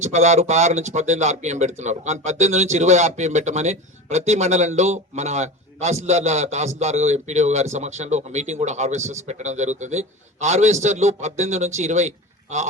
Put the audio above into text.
16, 16 నుంచి 18 ఆర్పిఎం పెడుతున్నారు. కానీ 18 నుంచి 20 ఆర్పిఎం పెట్టమని ప్రతి మండలంలో మన తహసీల్దార్ ఎంపీడీఓ గారి సమక్షంలో ఒక మీటింగ్ కూడా హార్వెస్టర్స్ పెట్టడం జరుగుతుంది. హార్వెస్టర్లు 18 నుంచి 20.